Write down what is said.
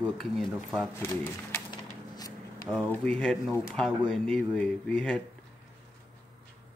Working in the factory. We had no power anyway. We had.